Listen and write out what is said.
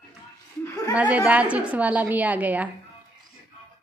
मज़ेदार चिप्स वाला भी आ गया।